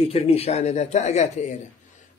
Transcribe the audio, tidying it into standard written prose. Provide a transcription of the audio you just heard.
تر نیشانەدا تا ئەگاتە ئێرە.